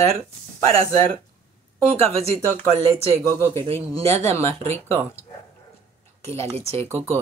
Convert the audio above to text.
Para hacer un cafecito con leche de coco, que no hay nada más rico que la leche de coco.